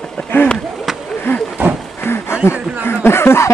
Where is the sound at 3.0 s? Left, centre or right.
Left.